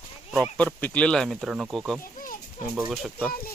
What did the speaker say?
Proper पिकलेला आहे मित्रांनो कोकम, तुम्ही बघू शकता.